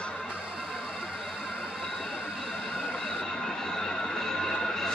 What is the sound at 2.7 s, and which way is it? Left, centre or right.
Train, centre.